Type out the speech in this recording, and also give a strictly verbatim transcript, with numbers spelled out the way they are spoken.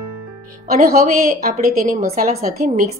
અને હવે આપણે તેને મસાલા સાથે મિક્સ.